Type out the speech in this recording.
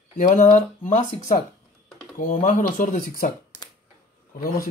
Le van a dar más zigzag, como más grosor de zigzag. Cortamos.